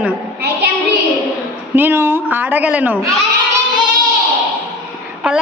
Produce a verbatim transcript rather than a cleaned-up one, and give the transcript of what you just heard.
I can read. నేను ఆడగలను. I can play.